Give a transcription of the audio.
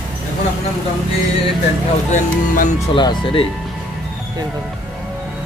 এখন আপোনাৰ মোটামুটি 10,000 মান চলা আছে দেই। 10,000।